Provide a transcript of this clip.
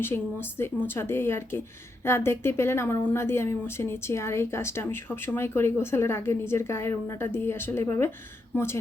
মোছা দিয়ে আর কি। আর দেখতে পেলেন আমার ওড়না দিয়ে আমি মুছে নিচ্ছি। আর এই কাজটা আমি সবসময় করি, গোসলের আগে নিজের গায়ের ওড়নাটা দিয়ে আসলে এভাবে মুছে।